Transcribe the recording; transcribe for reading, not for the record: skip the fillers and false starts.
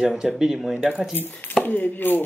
Kya 29 kati ebyo.